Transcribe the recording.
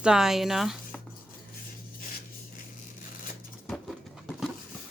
Style.